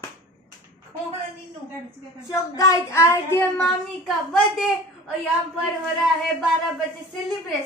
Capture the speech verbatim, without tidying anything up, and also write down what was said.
So guys, आज है मामी का बर्थडे और यहाँ पर हो रहा है बारह बजे सेलिब्रेशन।